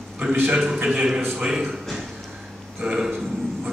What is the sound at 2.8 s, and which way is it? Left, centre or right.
Speech, right.